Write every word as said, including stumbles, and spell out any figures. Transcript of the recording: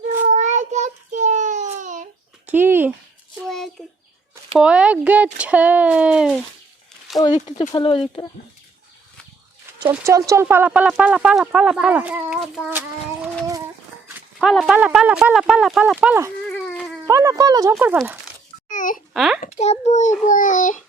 কি হয়ে গেছে? ওই দিকটাতে ফেলো, ওই দিকটা। চল চল চল, পালা পালা পালা পালা পালা পালা পালা পালা পালা পালা পালা পালা পালা পালা পালা, ঝপ করে পালা। হ্যাঁ।